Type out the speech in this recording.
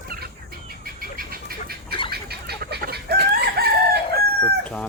खूप छान.